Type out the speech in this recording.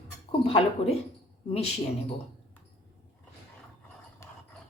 খুব ভালো করে মিশিয়ে নেব।